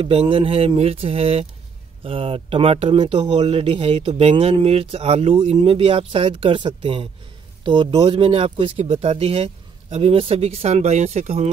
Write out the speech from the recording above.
बैंगन है, मिर्च है, टमाटर में तो ऑलरेडी है ही, तो बैंगन, मिर्च, आलू, इनमें भी आप शायद कर सकते हैं। तो डोज मैंने आपको इसकी बता दी है। अभी मैं सभी किसान भाइयों से कहूँगा।